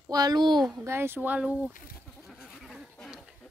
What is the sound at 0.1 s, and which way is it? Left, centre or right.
Speech, right.